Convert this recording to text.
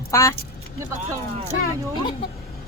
ไป ในปักชง